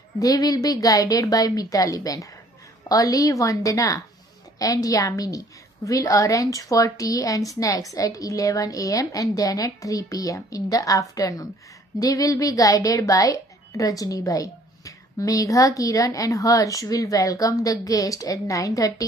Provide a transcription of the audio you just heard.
They will be guided by Mitali Ben. Ali, Vandana and Yamini will arrange for tea and snacks at 11 a.m. and then at 3 p.m. in the afternoon. They will be guided by Rajni Bhai. Megha, Kiran and Harsh will welcome the guest at 9:30.